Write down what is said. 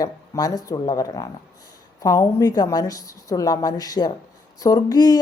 മനസ്സുള്ളവരാണ്. ഭൗമിക മനസ്സുള്ള മനുഷ്യർ സ്വർഗീയ.